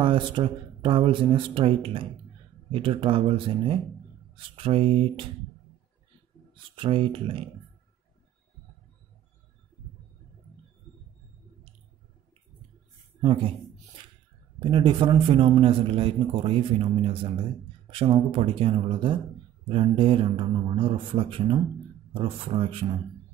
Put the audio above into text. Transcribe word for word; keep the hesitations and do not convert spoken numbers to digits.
Travels in a straight line. It travels in a straight straight line. Okay, പിന്നെ different ഫിനോമിനാസ് ഉണ്ട്. ലൈറ്റിന് കുറേ ഫിനോമിനാസ് ഉണ്ട്. പക്ഷെ നമുക്ക് പഠിക്കാനുള്ളത് രണ്ടേ രണ്ടെണ്ണമാണ്, റിഫ്ലക്ഷനും റിഫ്രാക്ഷനും.